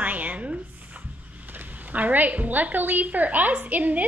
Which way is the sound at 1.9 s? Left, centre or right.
Right.